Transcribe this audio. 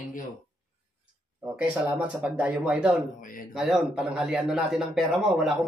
Thank you. Okay, salamat sa pagdayo mo, Idol. Okay, Idol. Ngayon, pananghalian na natin ang pera mo. Wala akong